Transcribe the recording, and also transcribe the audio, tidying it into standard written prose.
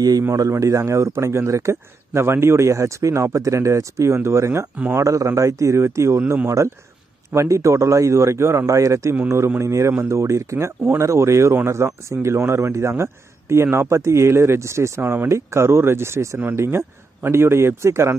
Model வண்டி தாங்க விற்பனைக்கு வந்திருக்கு. இந்த வண்டியுடைய HP 42 HP வந்து வருங்க. Model 2021 model. வண்டி டோட்டலாக இது வரைக்கும் 2300 மணி நேரம் வந்து ஓடி இருக்குங்க. ஓனர் ஒரே ஒரு ஓனர் தான், சிங்கிள் ஓனர் வண்டி தாங்க. TN 47 registration ஆன வண்டி, கரூர் ரெஜிஸ்ட்ரேஷன் வண்டிங்க. வண்டியுடைய FC current.